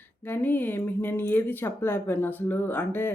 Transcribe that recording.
కానీ మీకు నేను ఏది చెప్పలేకపోయాను అసలు. అంటే.